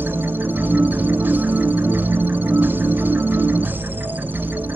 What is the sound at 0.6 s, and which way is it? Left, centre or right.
Music, right.